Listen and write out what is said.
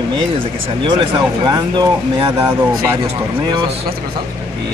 Y medio desde que salió, le he estado jugando, me ha dado varios torneos. Y